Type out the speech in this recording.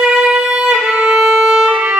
(no speech)